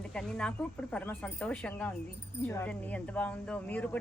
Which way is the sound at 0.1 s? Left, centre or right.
Centre.